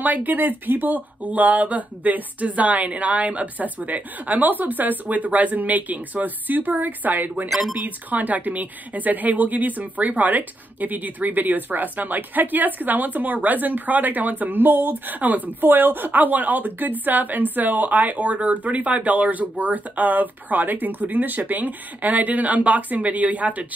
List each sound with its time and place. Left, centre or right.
0.0 s speech: right